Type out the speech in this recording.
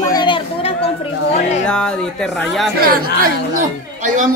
De verduras con frijoles. Gladys, te rayaste. Ay, no. Ahí vamos.